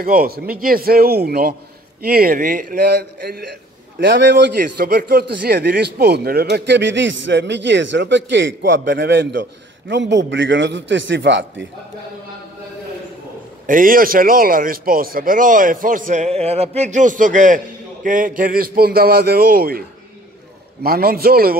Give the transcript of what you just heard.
Cose. Mi chiese uno ieri, le avevo chiesto per cortesia di rispondere, perché mi chiesero perché qua a Benevento non pubblicano tutti questi fatti. E io ce l'ho la risposta, però forse era più giusto che rispondavate voi, ma non solo voi.